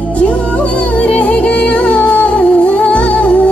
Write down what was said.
क्यों रह गया।